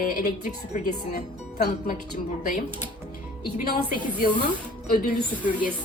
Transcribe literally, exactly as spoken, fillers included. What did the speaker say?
Elektrik süpürgesini tanıtmak için buradayım. iki bin on sekiz yılının ödüllü süpürgesi.